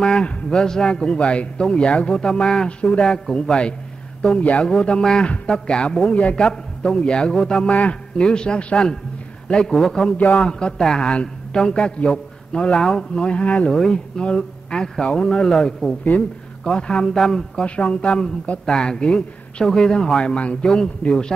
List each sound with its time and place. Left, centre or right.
0.0 s a man's voice: centre
16.0 s a man's voice: left; by 17.6 s centre
17.6 s a man's voice: centre